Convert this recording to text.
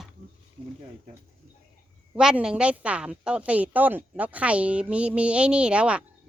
มันใหญ่จัด แว่นหนึ่งได้สามต้นสี่ต้น แล้วไข่มีไอ้นี่แล้วอะ